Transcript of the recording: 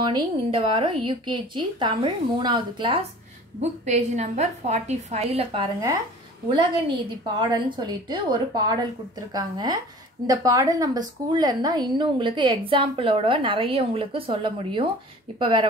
Morning. இந்த வாரம் UKG Tamil மூணாவது class book page number 45ல பாருங்க. உலக நீதி பாடல்னு சொல்லிட்டு ஒரு பாடல் கொடுத்துருக்காங்க. இந்த பாடல் நம்ம ஸ்கூல்ல இருந்தால் இன்னும் உங்களுக்கு எக்ஸாம்பிளோட நிறைய உங்களுக்கு சொல்ல முடியும். இப்போ வேற.